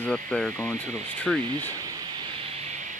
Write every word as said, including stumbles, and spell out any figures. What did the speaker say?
Up there going to those trees.